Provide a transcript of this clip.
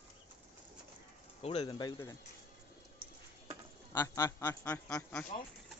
উড়ে দেন ভাই, উঠে দেন। আয় আয় আয় আয় আয় আয়।